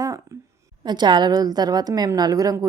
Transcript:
చాలా రోజుల తర్వాత మేము నలుగురం.